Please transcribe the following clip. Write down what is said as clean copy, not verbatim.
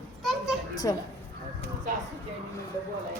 चल.